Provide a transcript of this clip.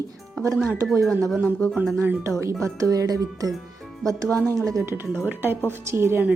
അവർ നാട്ടിൽ പോയി വന്നപ്പോൾ നമുക്ക് കൊണ്ടുവന്നാണ് കേട്ടോ ഈ ബത്തുവയുടെ വിത്ത്. ബത്തുവ എന്ന് നിങ്ങൾ കേട്ടിട്ടുണ്ടോ? ഒരു ടൈപ്പ് ഓഫ് ചീരയാണ്.